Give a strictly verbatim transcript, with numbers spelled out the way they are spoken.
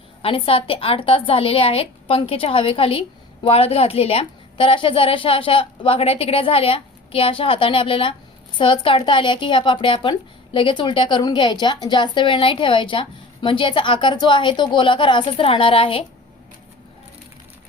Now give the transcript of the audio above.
आणि सात ते आठ तास झालेले आहेत पंख्याच्या हवेखाली वाळत घातलेल्या. तर अशा जराशा अशा वाकड्या तिकड्या झाल्या की अशा हाताने आपल्याला सहज काढता आल्या की ह्या पापड्या आपण लगेच उलट्या करून घ्यायच्या, जास्त वेळ नाही ठेवायच्या. म्हणजे याचा आकार जो आहे तो गोलाकार असाच राहणार आहे.